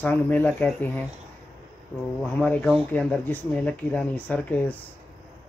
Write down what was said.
संग मेला कहते हैं। तो हमारे गांव के अंदर जिसमें लकी रानी सर्कस।